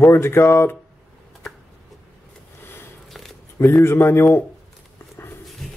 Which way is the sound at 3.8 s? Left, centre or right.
Left.